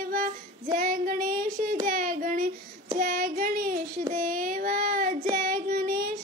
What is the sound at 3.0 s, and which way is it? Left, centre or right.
Child singing, right.